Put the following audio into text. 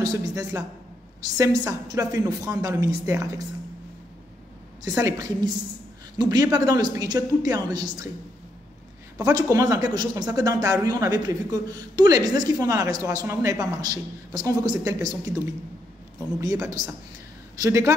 De ce business-là. Sème ça. Tu dois faire une offrande dans le ministère avec ça. C'est ça les prémices. N'oubliez pas que dans le spirituel, tout est enregistré. Parfois, tu commences dans quelque chose comme ça, que dans ta rue, on avait prévu que tous les business qui font dans la restauration, là, vous n'avez pas marché. Parce qu'on veut que c'est telle personne qui domine. Donc, n'oubliez pas tout ça. Je déclare.